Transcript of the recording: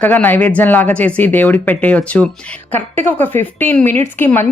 చక్కగా నైవేద్యం లాగా చేసి దేవుడికి పెట్టేయొచ్చు. కరెక్ట్గా ఒక 15 మినిట్స్కి.